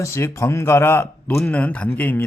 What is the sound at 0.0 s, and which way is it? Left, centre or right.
Speech, left.